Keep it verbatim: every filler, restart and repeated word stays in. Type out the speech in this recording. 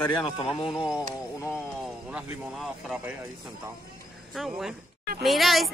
Nos tomamos uno, uno, unas limonadas frappé ahí sentados. Ah, bueno. Mira,